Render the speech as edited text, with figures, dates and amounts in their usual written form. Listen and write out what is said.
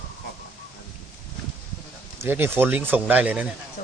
เรียกนี่โฟนลิงก์ส่งได้เลยนะเนี่ย